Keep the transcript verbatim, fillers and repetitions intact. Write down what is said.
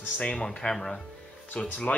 The same on camera. So it's light.